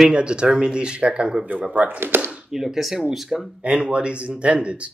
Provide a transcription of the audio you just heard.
A determined Ishka Kangyur Yoga practice. Y lo que se busca And what is intended.